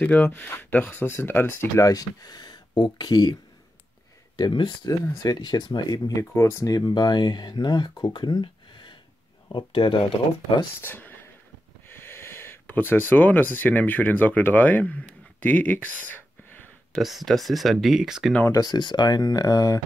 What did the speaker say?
Doch, das sind alles die gleichen. Okay. Der müsste, das werde ich jetzt mal eben hier kurz nebenbei nachgucken, ob der da drauf passt. Prozessor, das ist hier nämlich für den Sockel 3. DX, das ist ein DX, genau, das ist ein